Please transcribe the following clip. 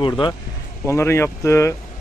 Burada. Onların yaptığı